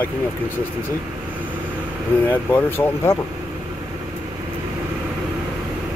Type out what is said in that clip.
Liking of consistency. And then add butter, salt, and pepper.